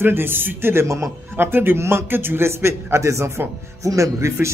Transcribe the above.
Train d'insulter les mamans, en train de manquer du respect à des enfants. Vous-même réfléchissez.